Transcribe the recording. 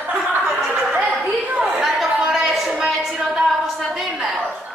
Να το φορέσουμε έτσι, ρωτάω, Κωνσταντίνε.